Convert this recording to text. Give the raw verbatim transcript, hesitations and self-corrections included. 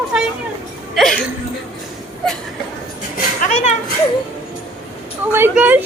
Sayang yun. Okay na. Oh my gosh!